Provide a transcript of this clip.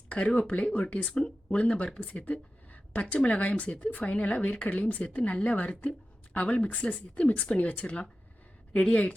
கருவேப்பிலை, 1 டீஸ்பூன் உளுந்தம்பருப்பு சேர்த்து, பச்சை மிளகாயும் சேர்த்து, ஃபைனலாக வேர்க்கடலையும் சேர்த்து நல்லா வறுத்து அவல் மிக்ஸில் சேர்த்து மிக்ஸ் பண்ணி வச்சிடலாம். ரெடி ஆகிடுச்சு.